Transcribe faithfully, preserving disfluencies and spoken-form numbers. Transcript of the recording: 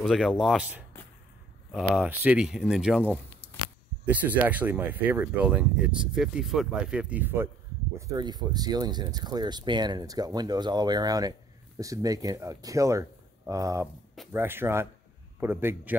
Was like a lost uh, city in the jungle. This is actually my favorite building. It's fifty foot by fifty foot with thirty foot ceilings, and it's clear span, and it's got windows all the way around it. This would make it a killer uh, restaurant. Put a big